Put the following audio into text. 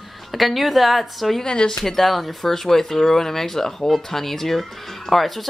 Like, I knew that, so you can just hit that on your first way through, and it makes it a whole ton easier. Alright, so it's